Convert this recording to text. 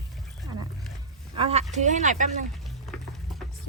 อันน่ะ เอาถือให้หน่อยแป๊บนึง